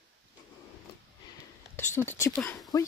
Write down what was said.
Это что-то типа... Ой.